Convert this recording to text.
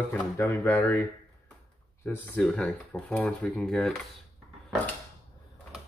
And the dummy battery, just to see what kind of performance we can get.